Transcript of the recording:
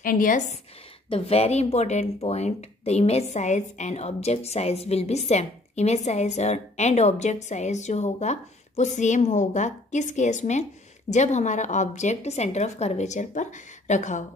And yes, the very important point, the image size and object size will be same. Image size and object size जो होगा वो same होगा किस case में, जब हमारा object centre of curvature पर रखा हो।